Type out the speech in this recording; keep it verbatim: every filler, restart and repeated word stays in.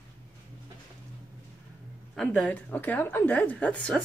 I'm dead. Okay, I'm, I'm dead. That's, that's.